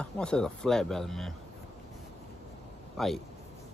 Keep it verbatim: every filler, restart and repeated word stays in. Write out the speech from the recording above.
I want to say it's a flat belly, man. Like.